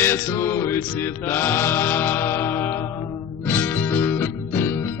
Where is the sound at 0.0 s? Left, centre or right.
Left.